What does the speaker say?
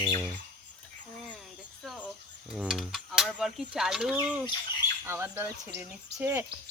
দেখছো? আমার বর কি চালু, আমার দ্বারা ছেড়ে নিচ্ছে।